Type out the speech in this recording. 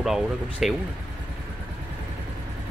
Đồ nó cũng xỉu.